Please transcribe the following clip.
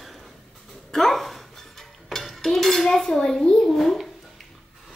Kom. Baby, west wol lieren?